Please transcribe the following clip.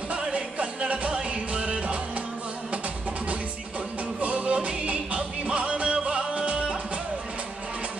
ತಾಳೆ ಕನ್ನಡ ತಾಯಿ ವರದಾನವ, ಉಳಿಸಿಕೊಂಡು ಹೋಗೋ ನೀ ಅಭಿಮಾನವ.